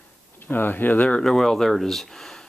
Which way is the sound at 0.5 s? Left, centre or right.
Left.